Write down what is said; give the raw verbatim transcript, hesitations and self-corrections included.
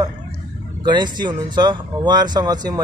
गणेशजी हुनुहुन्छ, उहाँहरूसँग चाहिँ।